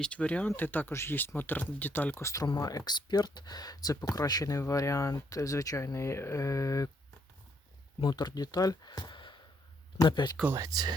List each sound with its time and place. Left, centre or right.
0.0 s speech: centre
2.6 s speech: left
8.0 s speech: left
8.9 s a sound: left
10.1 s speech: left
10.6 s speech: right